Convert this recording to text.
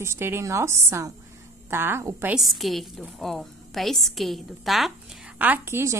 Vocês terem noção, tá? O pé esquerdo, ó, pé esquerdo, tá? Aqui, gente,